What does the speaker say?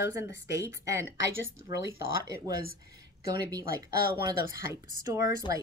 In the States, and I just really thought it was going to be like, oh, one of those hype stores.